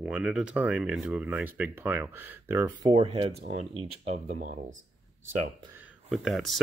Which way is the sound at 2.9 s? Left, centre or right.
Right.